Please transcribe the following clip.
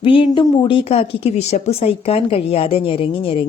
വീണ്ടും ബൂഡി കാക്കിക്ക് വിശപ്പ് സഹിക്കാൻ കഴിയാതെ ഞെരങ്ങി ഞെരങ്ങി.